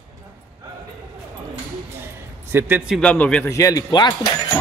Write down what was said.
75W90 GL4.